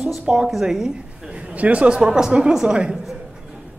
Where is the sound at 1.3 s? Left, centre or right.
Right.